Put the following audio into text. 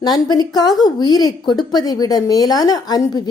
நண்பனுக்காக உயிரை கொடுப்பதை விட மேலான அன்பு.